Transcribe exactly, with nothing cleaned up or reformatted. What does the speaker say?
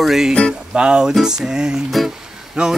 About the same. No.